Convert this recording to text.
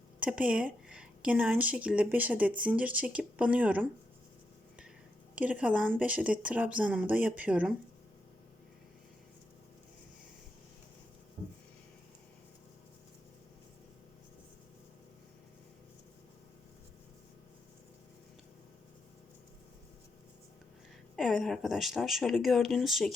Tepeye gene aynı şekilde 5 adet zincir çekip banıyorum. Geri kalan 5 adet trabzanımı da yapıyorum. Evet arkadaşlar, şöyle gördüğünüz şekilde.